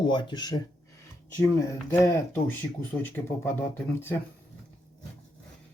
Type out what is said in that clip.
Ватіше, чим де товщі кусочки попадатимуться.